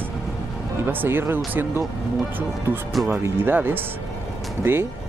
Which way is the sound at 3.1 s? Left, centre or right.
Right.